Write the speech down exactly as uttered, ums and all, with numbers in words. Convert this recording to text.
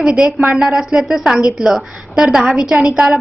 विधेयक मांडणार असल्याचं सांगितलं. तर दहावीच्या निकाल.